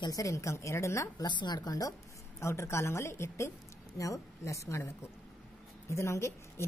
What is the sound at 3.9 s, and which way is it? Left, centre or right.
Speech, left.